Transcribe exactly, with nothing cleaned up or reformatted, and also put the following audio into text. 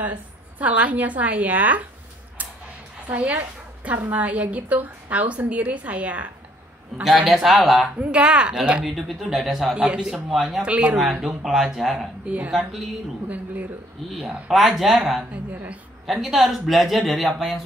Salahnya saya, saya karena ya gitu, tahu sendiri saya. Nggak ada salah. Dalam Enggak, enggak. Hidup itu nggak ada salah, tapi Iya sih. Semuanya Keliru. Mengandung pelajaran. Iya. Bukan keliru. Bukan keliru. Iya, pelajaran. Pelajaran. Kan kita harus belajar dari apa yang.